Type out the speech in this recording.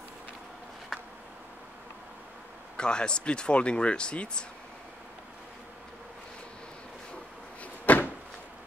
Car has split folding rear seats.